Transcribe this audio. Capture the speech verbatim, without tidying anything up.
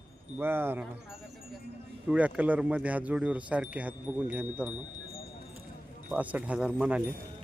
बरं बरं. पिवळ्या कलरमध्ये हात जोडीवर सारखे हात बघून घ्या मित्रांनो. पासष्ट हजार म्हणाले.